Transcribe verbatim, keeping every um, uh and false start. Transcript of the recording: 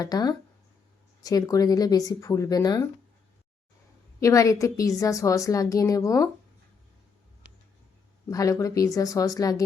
ছেদ করে দিলে বেশি ফুলবে না। এবার এতে পিৎজা সস লাগিয়ে নেব। ভালো করে পিৎজা সস লাগিয়ে।